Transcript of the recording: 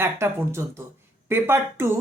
1টা পর্যন্ত। পেপার 2।